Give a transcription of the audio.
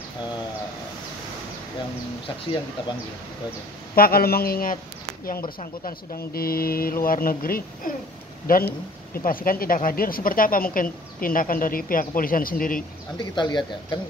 yang saksi yang kita panggil, itu aja. Pak, kalau mengingat yang bersangkutan sedang di luar negeri dan dipastikan tidak hadir, seperti apa mungkin tindakan dari pihak kepolisian sendiri? Nanti kita lihat ya, kan.